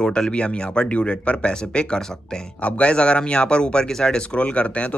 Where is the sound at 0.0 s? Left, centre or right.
Centre.